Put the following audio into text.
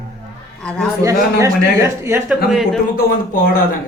ಅದ. ನಮ್ಮ ಮನ್ಯಾಗ ಎಷ್ಟು ಕುರಿ ಐತೆ? ನಮ್ಮ ಕುಟುಂಬಕ್ಕೆ ಒಂದು ಪವಾಡ ಆದಂಗ.